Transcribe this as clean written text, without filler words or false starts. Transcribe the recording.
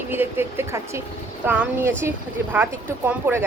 TV দেখতে দেখতে খাচ্ছি। তো আম নিয়েছি, যে ভাত একটু কম পড়ে গেছে।